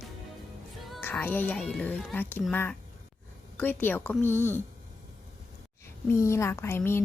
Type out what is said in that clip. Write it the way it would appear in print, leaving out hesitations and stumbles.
ขาใหญ่ ๆ เลย น่ากินมาก ก๋วยเตี๋ยวก็มี มีหลากหลายเม